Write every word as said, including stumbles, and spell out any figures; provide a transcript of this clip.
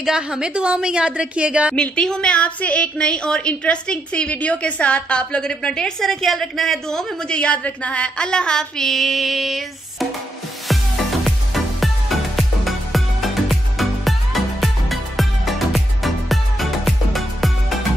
हमें दुआओं में याद रखिएगा। मिलती हूँ मैं आपसे एक नई और इंटरेस्टिंग सी वीडियो के साथ। आप लोगों ने अपना ढेर सारा ख्याल रखना है, दुआओं में मुझे याद रखना है। अल्लाह हाफिज।